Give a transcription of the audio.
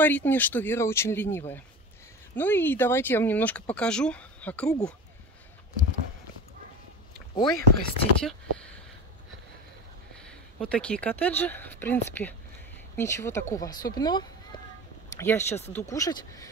Говорит мне, что Вера очень ленивая. Ну и давайте я вам немножко покажу округу. Ой, простите. Вот такие коттеджи. В принципе, ничего такого особенного. Я сейчас иду кушать.